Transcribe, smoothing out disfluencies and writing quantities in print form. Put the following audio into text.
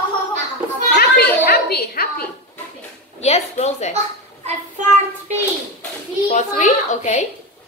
Happy, happy, happy. Yes, Rose. 4 3. 4 3, okay.